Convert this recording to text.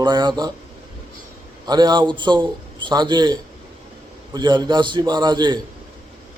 જોડાયા હતા. અને આ ઉત્સવ સાંજે પૂજ્ય હરિદાસજી મહારાજે.